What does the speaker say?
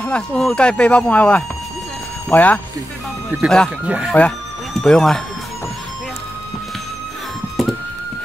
来，送送盖背包不来我。我呀，我呀，我呀，不用啊。